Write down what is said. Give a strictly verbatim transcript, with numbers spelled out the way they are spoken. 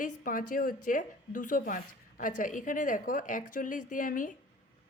পাঁচে হচ্ছে দুশো পাঁচ। আচ্ছা, এখানে দেখো একচল্লিশ দিয়ে আমি।